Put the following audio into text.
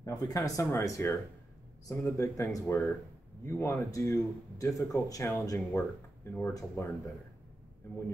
Now, if we kind of summarize here, some of the big things were you want to do difficult, challenging work in order to learn better. And when